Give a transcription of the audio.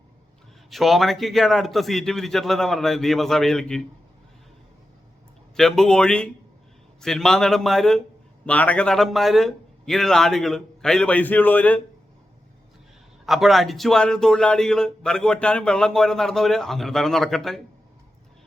ശോഭനയ്ക്കൊക്കെയാണ് അടുത്ത സീറ്റ് വിധിച്ചിട്ടുള്ളതെന്നാണ് പറഞ്ഞത് നിയമസഭയിലേക്ക്. ചെമ്പ് കോഴി, സിനിമാ നടന്മാർ, നാടക നടന്മാർ, ഇങ്ങനെയുള്ള ആളുകൾ, കയ്യിൽ പൈസയുള്ളവർ. അപ്പോഴടിച്ചു വാരൽ തൊഴിലാളികൾ, വിറക് വെട്ടാനും വെള്ളം കോരാൻ നടന്നവർ, അങ്ങനെ തന്നെ നടക്കട്ടെ.